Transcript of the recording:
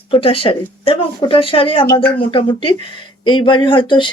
কোটা শাড়ি। এবং কোটা শাড়ি আমাদের মোটামুটি এইবারই হয়তো।